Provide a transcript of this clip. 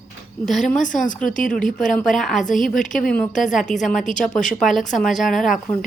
धर्म, संस्कृती, रूढी परंपरा आजही भटके विमुक्त जाती जमातीच्या पशुपालक समाजानं राखून.